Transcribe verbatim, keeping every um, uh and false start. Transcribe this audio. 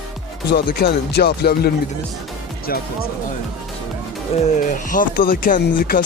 Uzadı kendini cevaplayabilir miydiniz? Cevaplarız. Aynen. Ee, haftada kendinizi kaç